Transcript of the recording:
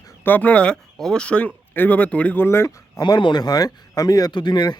তো আপনারা অবশ্যই এইভাবে তৈরি করলে আমার মনে হয় আমি এতদিনের।